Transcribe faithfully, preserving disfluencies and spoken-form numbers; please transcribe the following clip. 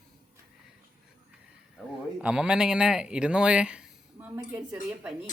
അമ്മമ്മ ഇങ്ങനെ ഇരുന്നു പോയേ? അമ്മമ്മയ്ക്ക് ഒരു ചെറിയ പനി.